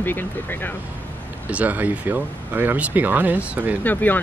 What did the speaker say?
Vegan food right now. Is that how you feel? I mean, I'm just being honest. I mean, No, be honest.